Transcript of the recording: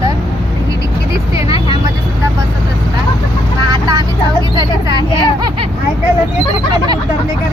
तर ही डिक्की दिसते ना, ह्यामध्ये सुद्धा बसत असतात. मग आता आम्ही चौघी जणीच आहे. ऐकायला येते, खाली उतरले का?